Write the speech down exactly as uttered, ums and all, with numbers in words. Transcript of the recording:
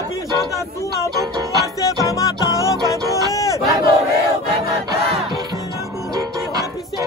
Joga sua mão pro ar, cê vai matar ou vai morrer? Vai morrer ou vai matar? Você ama o hip hop, cê